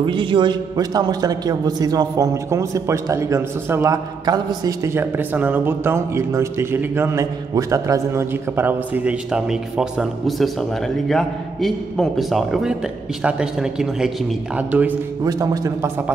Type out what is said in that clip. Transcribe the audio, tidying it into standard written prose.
No vídeo de hoje vou estar mostrando aqui a vocês uma forma de como você pode estar ligando seu celular caso você esteja pressionando o botão e ele não esteja ligando, né? Vou estar trazendo uma dica para vocês aí, estar meio que forçando o seu celular a ligar. E bom pessoal, eu vou estar testando aqui no Redmi A2 e vou estar mostrando passo a passo.